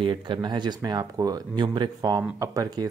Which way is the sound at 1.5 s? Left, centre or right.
Right.